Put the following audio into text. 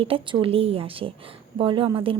এটা চলেই আসে। বলো আমাদের।